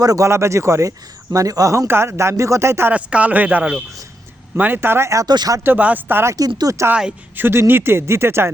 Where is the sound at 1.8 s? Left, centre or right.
Right.